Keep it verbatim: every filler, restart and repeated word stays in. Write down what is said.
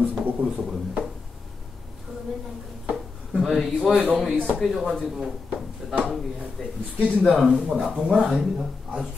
거꾸로 써버렸네. 저도 맨날 그렇게. 맞아요. 이거에 너무 익숙해져가지고 나누기 할 때. 익숙해진다는 건 뭐 나쁜 건 아닙니다. 아주.